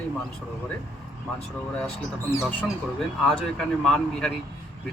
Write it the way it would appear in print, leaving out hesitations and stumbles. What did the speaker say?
এই মানসরোবরে। মানসরোবরে আসলে তখন দর্শন করবেন। আজও এখানে মান বিহারী।